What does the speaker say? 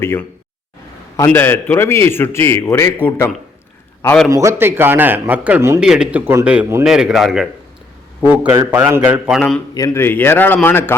முடியும். அந்த துறவியை சுற்றி ஒரே கூட்டம். அவர் முகத்தை காண மக்கள் முண்டியடித்து கொண்டு முன்னேறுகிறார்கள். பூக்கள், பழங்கள், பணம் என்று ஏராளமான.